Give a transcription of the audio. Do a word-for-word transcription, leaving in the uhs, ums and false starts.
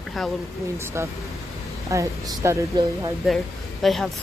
Halloween stuff. I stuttered really hard there. They have